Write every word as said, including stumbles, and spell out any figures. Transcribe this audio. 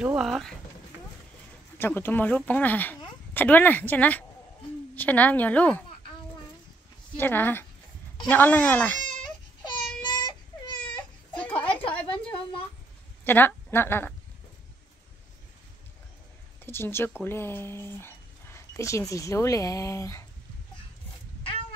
Lú à, cho của tôi mà lú bóng nè, thật đuôn nè, chứ nè, chứ nè, nhỏ lú, chứ nè, nhỏ lên là, chứ nè, nè nè, thế chính chưa cũ lệ, thế chính gì lú lệ.